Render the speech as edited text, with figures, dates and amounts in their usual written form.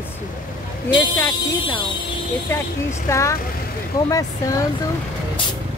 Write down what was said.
E esse aqui não. Esse aqui está começando.